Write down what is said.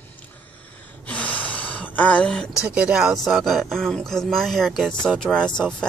I took it out so I could, cause my hair gets so dry so fast.